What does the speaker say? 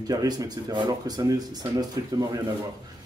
charisme, etc. Alors que ça n'a strictement rien à voir.